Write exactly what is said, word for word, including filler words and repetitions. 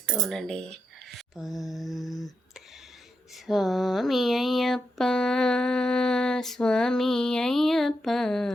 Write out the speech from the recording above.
ఉండండి. స్వామి అయ్యప్ప, స్వామి అయ్యప్ప.